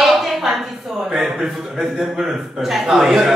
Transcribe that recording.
Vedete quanti sono? Per il futuro, avete tempo per Cioè, No, io.